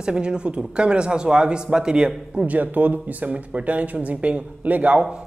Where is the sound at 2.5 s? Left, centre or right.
Right.